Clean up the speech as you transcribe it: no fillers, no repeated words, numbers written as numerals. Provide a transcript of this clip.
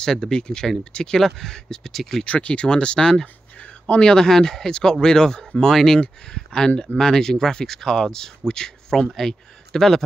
Said, the Beaconchain in particular is particularly tricky to understand. On the other hand, it's got rid of mining and managing graphics cards, which from a developer